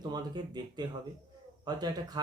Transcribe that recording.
তোমাদেরকে দেখতে হবে। হয়তো একটা।